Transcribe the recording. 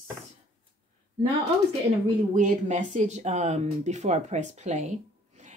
Now, I was getting a really weird message before I pressed play.